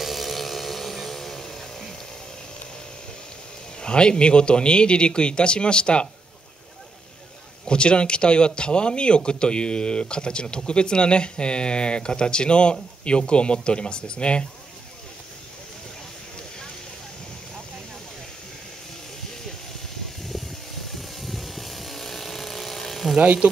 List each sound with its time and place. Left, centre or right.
0.0 s a sound: centre
3.8 s speech: left
7.6 s speech: left
20.2 s vehicle: centre
23.2 s speech: right